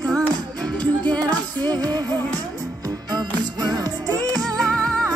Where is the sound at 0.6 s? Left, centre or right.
Centre.